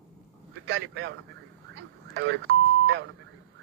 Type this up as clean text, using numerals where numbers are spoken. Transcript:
விக்காளி பையன் அவனை ஒரு அவனை.